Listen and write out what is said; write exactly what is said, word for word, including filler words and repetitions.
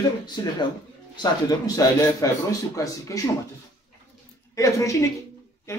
Sinirler, sarkoidoz, fibrosis و calcification و matif. Iatrogenic.